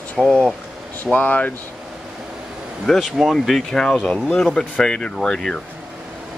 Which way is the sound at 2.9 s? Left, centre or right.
Centre.